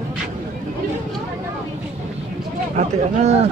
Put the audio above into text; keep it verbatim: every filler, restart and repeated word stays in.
Ate, ano?